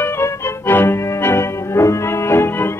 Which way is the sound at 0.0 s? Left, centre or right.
Left.